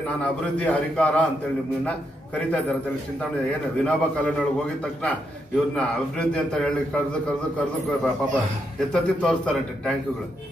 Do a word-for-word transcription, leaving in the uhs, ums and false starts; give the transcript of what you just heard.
ನಾನು ಅಭಿವೃದ್ಧಿ ಹರಿಕಾರ ಅಂತೇಳಿ ನಿಮ್ಮನ್ನ ಕರಿತಾ ಇದ್ದಾರೆ ಅಂತೇಳಿ ಚಿಂತಾಮಣಿ ಏನು ವಿನೋಬ ಕಾಲೋನಿ ಒಳಗೆ ಹೋಗಿದ ತಕ್ಷಣ ಇವ್ರನ್ನ ಅಭಿವೃದ್ಧಿ ಅಂತ ಹೇಳಿ ಕರೆದು ಕರೆದು ಕರೆದು ಪಾಪ ಎತ್ತೆತ್ತಿ ತೋರಿಸ್ತಾರಂತೆ ಟ್ಯಾಂಕ್ಗಳು.